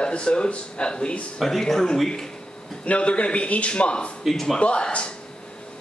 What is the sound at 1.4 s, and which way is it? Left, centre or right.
Speech, centre.